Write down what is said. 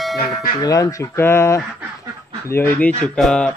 Yang kebetulan juga beliau ini juga